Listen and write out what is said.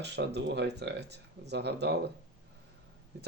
Перша, друга і третя. Загадали? І